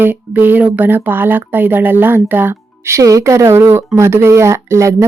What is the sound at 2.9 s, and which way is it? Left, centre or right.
Speech, right.